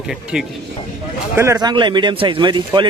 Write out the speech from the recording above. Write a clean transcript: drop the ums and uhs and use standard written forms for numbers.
Okay, ठीक आहे. Colour चांगला आहे, मीडियम साईजमध्ये क्वालिटी.